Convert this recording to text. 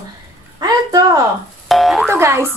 Ano to? Ano to, guys?